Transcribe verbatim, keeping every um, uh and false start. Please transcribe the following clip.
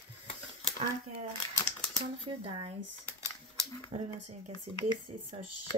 I get some of your dies. I don't know if you can see. This is a